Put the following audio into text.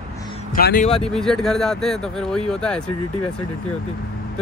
खाने के बाद इमीडिएट घर जाते हैं तो फिर वही होता है, एसिडिटी वैसिडिटी होती। तो।